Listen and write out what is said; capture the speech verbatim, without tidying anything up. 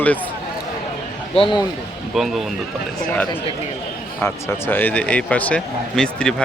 College. Bangabandhu. Bangabandhu college. আচ্ছা আচ্ছা আচ্ছা এই যে এই পাশে মিস্ত্রি ভাই।